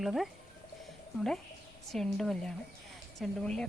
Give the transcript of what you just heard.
ഉള്ളത് നമ്മുടെ ചെണ്ടുമല്ലിയാണ്. ചെണ്ടുമല്ലി.